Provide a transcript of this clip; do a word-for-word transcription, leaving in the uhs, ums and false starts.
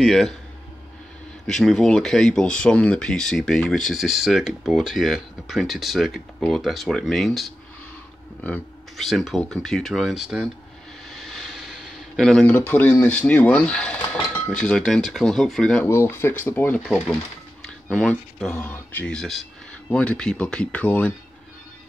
Here, just remove all the cables from the P C B, which is this circuit board here, a printed circuit board, that's what it means. A simple computer, I understand. And then I'm gonna put in this new one, which is identical. Hopefully that will fix the boiler problem. And why, oh Jesus, why do people keep calling?